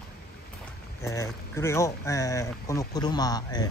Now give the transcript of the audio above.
これを、この車、